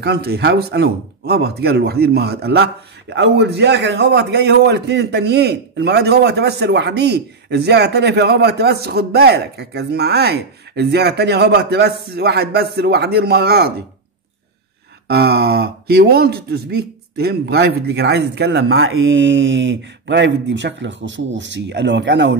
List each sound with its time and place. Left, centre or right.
0.0 s a man's voice: right
15.0 s speech: right
18.7 s a man's voice: right